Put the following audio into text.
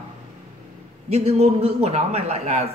Nhưng cái ngôn ngữ của nó mà lại là.